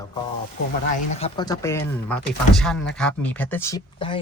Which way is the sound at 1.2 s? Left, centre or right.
Centre.